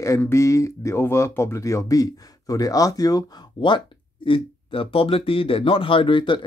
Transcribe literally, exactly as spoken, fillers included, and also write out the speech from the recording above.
And B the over probability of B. So they ask you what is the probability that not hydrated.